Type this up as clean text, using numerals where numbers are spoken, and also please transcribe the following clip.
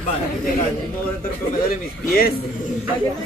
Vale, muchas gracias. No voy a entrar porque me duelen mis pies.